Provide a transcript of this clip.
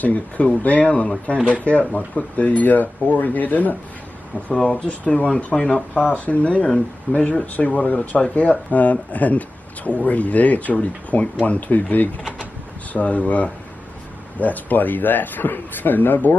Thing had cooled down and I came back out and I put the boring head in it. I thought I'll just do one clean up pass in there and measure it, see what I've got to take out. And it's already there, it's already 0.12 big. So that's bloody that. So no boring.